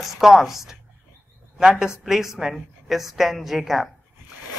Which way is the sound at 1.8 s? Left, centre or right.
Centre.